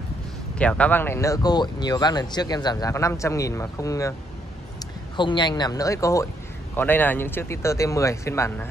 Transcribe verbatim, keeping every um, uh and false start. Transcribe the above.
Kẻo các bác lại nỡ cơ hội. Nhiều bác lần trước em giảm giá có năm trăm nghìn mà không không nhanh làm lỡ cơ hội. Còn đây là những chiếc Titer T mười phiên bản.